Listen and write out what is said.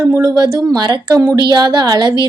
முழுவதும் மறக்க முடியாத அளவிற்கு.